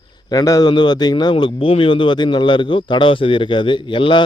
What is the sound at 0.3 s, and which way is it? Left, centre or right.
A man's voice, left.